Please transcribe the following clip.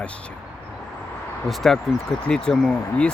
Ось так він в котлі цьому їсть.